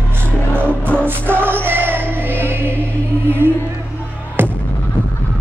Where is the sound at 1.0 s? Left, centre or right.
Right.